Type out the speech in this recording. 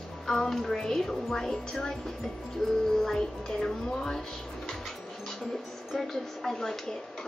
Ombre white to like a light denim wash, and they're just, I like it.